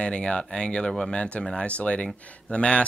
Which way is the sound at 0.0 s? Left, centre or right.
Left.